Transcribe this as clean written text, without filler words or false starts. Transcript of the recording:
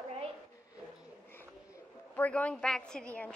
Right? We're going back to the entrance.